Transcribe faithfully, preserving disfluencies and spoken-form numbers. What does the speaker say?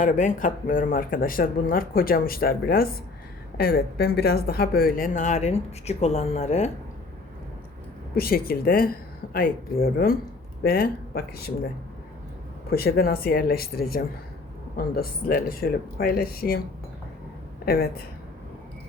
Ben katmıyorum arkadaşlar. Bunlar kocamışlar biraz. Evet, ben biraz daha böyle narin küçük olanları bu şekilde ayıklıyorum. Ve bakın şimdi poşete nasıl yerleştireceğim. Onu da sizlerle şöyle paylaşayım. Evet.